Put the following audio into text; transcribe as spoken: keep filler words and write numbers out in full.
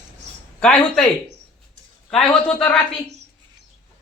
काय होतंय? काय होत होत राती?